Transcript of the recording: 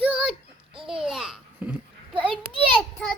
இல்ல. பெரிய.